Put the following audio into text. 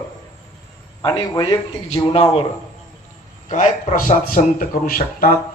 आणि वैयक्तिक जीवनावर काय प्रसाद संत करू शकतात?